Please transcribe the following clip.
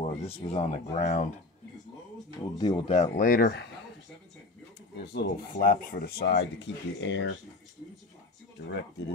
This was on the ground. We'll deal with that later. There's little flaps for the side to keep the air directed.